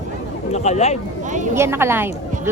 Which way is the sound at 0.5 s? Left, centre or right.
Left.